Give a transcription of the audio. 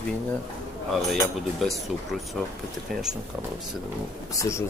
Війна, але я буду без цукру цього пити, звісно, камеру сижу.